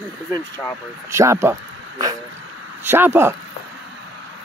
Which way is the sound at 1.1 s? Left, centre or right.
Centre.